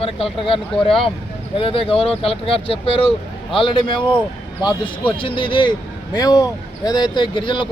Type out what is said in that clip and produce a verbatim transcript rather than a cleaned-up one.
Collector గారిని కోరాం. ఏదైతే గౌరవ కలెక్టర్ గారు చెప్పారు, ఆల్రెడీ మేము మా దృష్టికి వచ్చింది ఇది. మేము ఏదైతే గిరిజనుల.